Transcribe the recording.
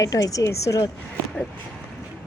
व्हायची सुरुवात.